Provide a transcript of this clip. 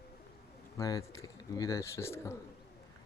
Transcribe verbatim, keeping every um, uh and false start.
No i to tak jak widać wszystko.